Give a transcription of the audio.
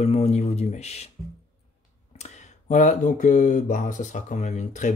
Au niveau du mesh. Voilà, donc ça sera quand même une très